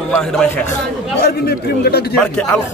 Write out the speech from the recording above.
Wallaahi damay xeex. Barke.